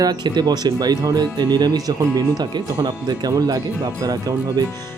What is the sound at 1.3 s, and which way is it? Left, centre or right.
Speech, right.